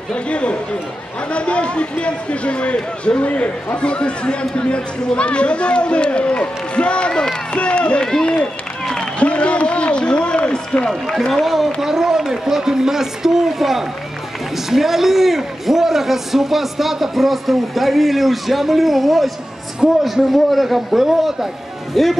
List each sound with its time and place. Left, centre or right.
0.1 s speech: left
8.0 s speech: centre
9.0 s a man's voice: left
11.4 s a man's voice: centre